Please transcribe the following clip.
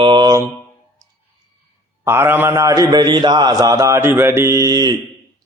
Ārammaṇādhipati, sahajātādhipati.